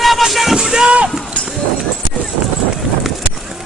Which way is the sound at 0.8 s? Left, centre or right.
Right.